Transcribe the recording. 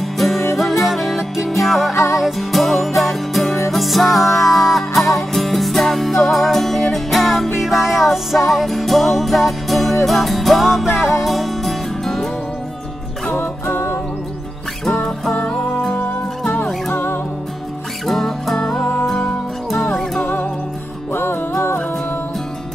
The river, let me look in your eyes. Hold back the river so I can stop for a minute and be by your side. Hold back the river, hold back. Oh, oh, oh, oh, oh, oh, oh, oh, oh, oh.